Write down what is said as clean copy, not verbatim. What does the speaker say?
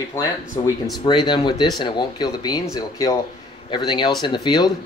Plant, so we can spray them with this and it won't kill the beans. It'll kill everything else in the field.